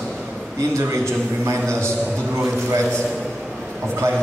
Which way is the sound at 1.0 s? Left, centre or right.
Right.